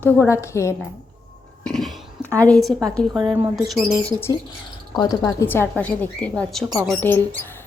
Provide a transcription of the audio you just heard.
তো ওরা খেয়ে নেয়। আর এই যে পাখির ঘরের মধ্যে চলে এসেছি, কত পাখি চারপাশে দেখতেই পাচ্ছ, ককটেল।